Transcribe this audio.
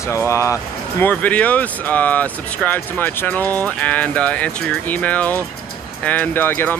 So for more videos, subscribe to my channel and answer your email and get on.